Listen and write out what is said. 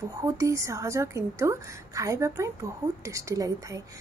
ବହୁତ ହି ସହଜ, କିନ୍ତୁ ଖାଇବା ପାଇଁ ବହୁତ ଟେଷ୍ଟି ଲାଗିଥାଏ।